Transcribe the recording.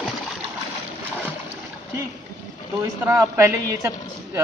ठीक, तो इस तरह आप पहले ये सब।